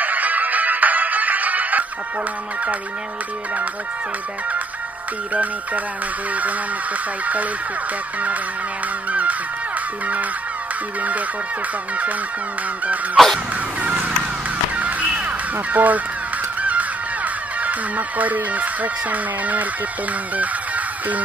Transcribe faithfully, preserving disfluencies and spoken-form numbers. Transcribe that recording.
അപ്പോൾ നമ്മൾ കഴിഞ്ഞ വീഡിയോയിൽ അൺബോക്സ് ചെയ്ത സ്പീഡോമീറ്ററാണിത്. ഇത് നമുക്ക് സൈക്കിളിൽ ഫിറ്റാക്കുന്നത് എങ്ങനെയാണെന്ന് നോക്കാം. പിന്നെ ഇതിന്റെ കുറച്ച് ഫങ്ഷൻസും ഞാൻ പറഞ്ഞു. അപ്പോൾ നമുക്കൊരു ഇൻസ്ട്രക്ഷൻ മാനുവൽ കിട്ടുന്നുണ്ട്. പിന്നെ.